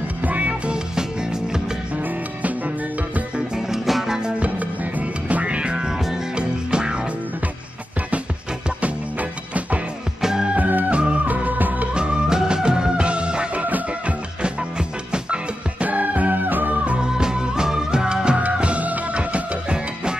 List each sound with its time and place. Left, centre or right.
0.2 s music: right
3.5 s music: centre
5.3 s music: right
10.2 s music: centre
10.9 s music: right
11.4 s music of bollywood: right
11.9 s music: right
13.7 s music: right
15.8 s music: right
17.0 s music: centre